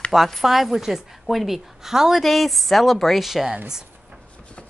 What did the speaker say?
Block 5, which is going to be holiday celebrations.